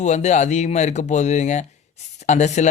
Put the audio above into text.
வந்து அதிகமாக இருக்க போகுதுங்க. அந்த சில.